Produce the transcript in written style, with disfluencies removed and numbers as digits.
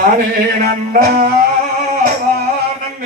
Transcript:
நானே நன்னா.